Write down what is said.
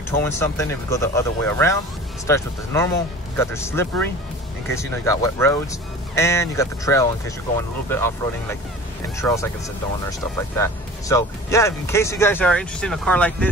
Towing something, if you go the other way around, it starts with the normal. You got their slippery in case you know you got wet roads, and you got the trail in case you're going a little bit off-roading, like in trails like in Sedona or stuff like that. So yeah, in case you guys are interested in a car like this,